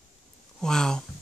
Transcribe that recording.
Wow.